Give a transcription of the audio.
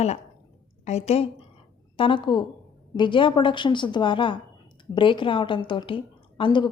అయితే తనకు విజయ ప్రొడక్షన్స్ ద్వారా బ్రేక్ రావడంతో అందుకు.